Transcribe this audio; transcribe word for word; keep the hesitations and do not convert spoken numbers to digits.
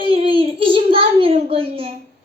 Hayır hayır. İzin vermiyorum golüne.